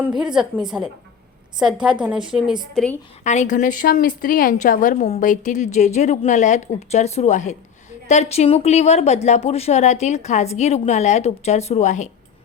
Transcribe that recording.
गंभीर जखमी झालेत. सध्या धनश्री मिस्त्री आणि घनश्याम मिस्त्री यांच्यावर मुंबईतील जे रुग्णालयात उपचार सुरू आहेत, तर चिमुकलीवर बदलापूर शहरातील खाजगी रुग्णालयात उपचार सुरू आहे.